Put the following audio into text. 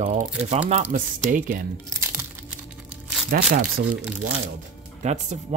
Y'all, if I'm not mistaken, that's absolutely wild. That's the